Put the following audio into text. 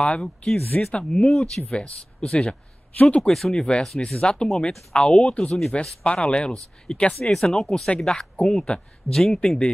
Que exista multiverso, ou seja, junto com esse universo, nesse exato momento, há outros universos paralelos e que a ciência não consegue dar conta de entender.